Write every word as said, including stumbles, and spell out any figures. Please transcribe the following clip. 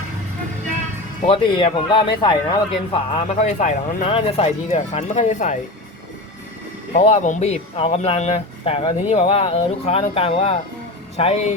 ปกติอะผมก็ไม่ใส่นะประเก็นฝาไม่ค่อยได้ใส่หรอกนานๆจะใส่ทีแต่คันไม่ค่อยได้ใส่ เพราะว่าผมบีบเอากำลังนะแต่ทีนี้แบบว่าเออลูกค้าต้องการว่าใช้